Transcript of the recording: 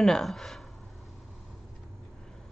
Enough.